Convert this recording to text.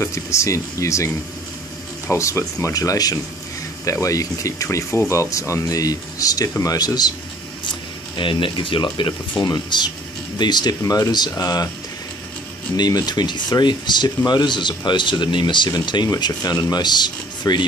50% using pulse width modulation. That way you can keep 24 volts on the stepper motors, and that gives you a lot better performance. These stepper motors are NEMA 23 stepper motors as opposed to the NEMA 17, which are found in most 3D